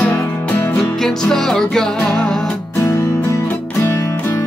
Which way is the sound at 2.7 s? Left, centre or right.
Left.